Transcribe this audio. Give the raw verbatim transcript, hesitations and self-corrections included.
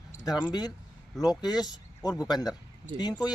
धर्मवीर, लोकेश और भूपेंद्र, तीन तो ये।